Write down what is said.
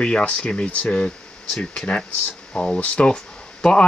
Asking me to connect all the stuff, but